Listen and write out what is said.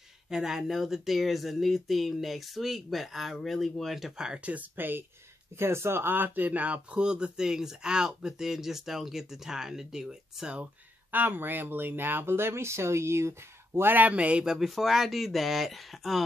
And I know that there is a new theme next week, but I really wanted to participate because so often I'll pull the things out, but then just don't get the time to do it. So I'm rambling now, but let me show you what I made. But before I do that,